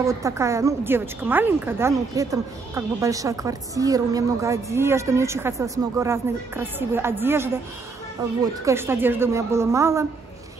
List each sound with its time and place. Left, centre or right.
0.0 s a woman's voice: centre
8.6 s a woman's voice: centre